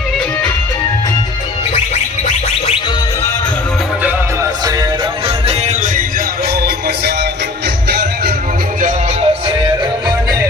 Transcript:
Ranuja share મને લઈ જારો મસા, તારા રણુજા શેર મને.